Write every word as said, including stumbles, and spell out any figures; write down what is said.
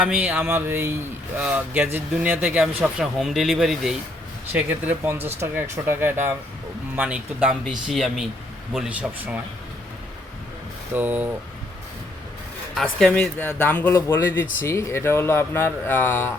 আমি আমার এই গ্যাজেট দুনিয়া থেকে আমি সবসময় হোম ডেলিভারি দেই, সেক্ষেত্রে পঞ্চাশ টাকা একশো টাকা এটা মানে একটু দাম বেশি আমি বলি সব সময়। তো আজকে আমি দামগুলো বলে দিচ্ছি। এটা হলো আপনার।